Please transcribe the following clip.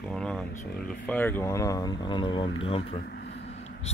Going on. So there's a fire going on. I don't know if I'm dumb for.